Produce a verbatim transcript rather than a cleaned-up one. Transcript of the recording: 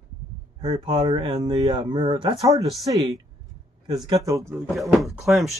Harry Potter and the uh, mirror. That's hard to see because it's got the got one of the clamshell.